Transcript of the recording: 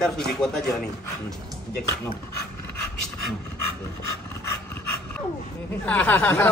Kita harus lebih kuat aja nih. Jack, no. No.